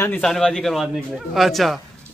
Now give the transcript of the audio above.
निशानेबाजी करवाने के लिए। अच्छा।